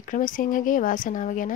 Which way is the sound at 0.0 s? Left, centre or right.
Left.